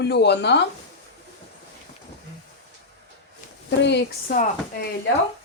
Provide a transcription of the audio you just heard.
Льона. 3XL.